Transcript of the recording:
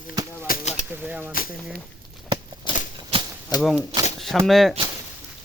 ভালো লাগতেছে আমার থেকে। এবং সামনে।